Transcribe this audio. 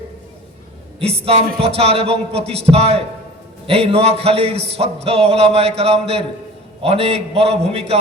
ইসলাম প্রচার এবং প্রতিষ্ঠায় এই নোয়াখালীর শ্রদ্ধেয় ওলামায়ে কেরামদের অনেক বড় ভূমিকা।